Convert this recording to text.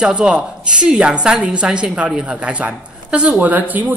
叫做去氧三磷酸腺嘌呤核苷酸。但是我的题目。